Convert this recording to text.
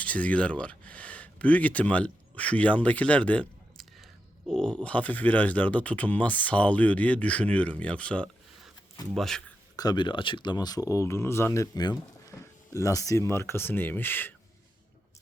Çizgiler var. Büyük ihtimal şu yandakiler de o hafif virajlarda tutunma sağlıyor diye düşünüyorum. Yoksa başka bir açıklaması olduğunu zannetmiyorum. Lastiğin markası neymiş?